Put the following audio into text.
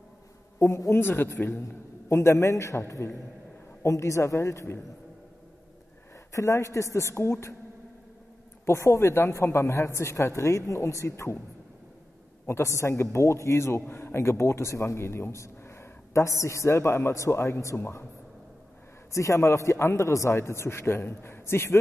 Um unseretwillen, um der Menschheit willen, um dieser Welt willen. Vielleicht ist es gut, bevor wir dann von Barmherzigkeit reden und sie tun, und das ist ein Gebot Jesu, ein Gebot des Evangeliums, das sich selber einmal zu eigen zu machen, sich einmal auf die andere Seite zu stellen, sich